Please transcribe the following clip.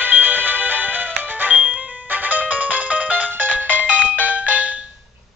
(no speech)